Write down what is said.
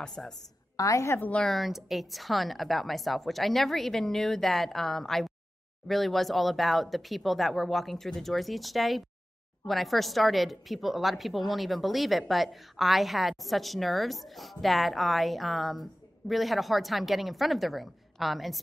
Process? I have learned a ton about myself, which I never even knew that I really was all about the people that were walking through the doors each day. When I first started, a lot of people won't even believe it, but I had such nerves that I really had a hard time getting in front of the room and